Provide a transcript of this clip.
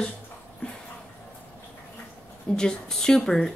Just super.